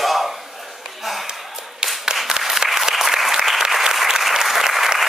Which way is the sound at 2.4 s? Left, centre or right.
Right.